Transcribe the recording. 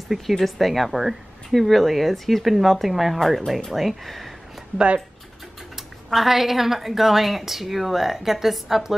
The cutest thing ever. He really is. He's been melting my heart lately. But I am going to get this uploaded.